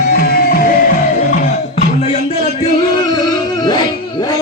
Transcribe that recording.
உன்னை எந்த இடத்தில்?